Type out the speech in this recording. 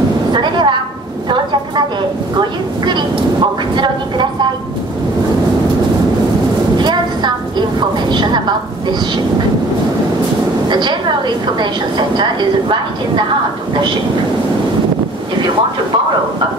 それでは到着までごゆっくりおくつろぎください。 Here's some information about this ship. The General Information Center is right in the heart of the ship. If you want to borrow a